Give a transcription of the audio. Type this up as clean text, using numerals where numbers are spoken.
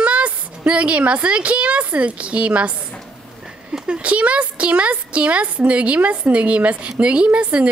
ます、脱ぎます、着ます、着ます。着ます、着ます、着ます、脱ぎます、脱ぎます、脱ぎます、脱